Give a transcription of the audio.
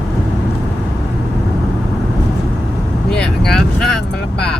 เนี่ยงานห้างมันลำบาก